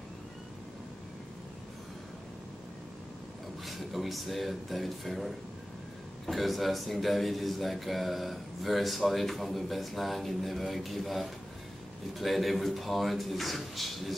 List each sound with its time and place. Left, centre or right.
3.6 s speech: centre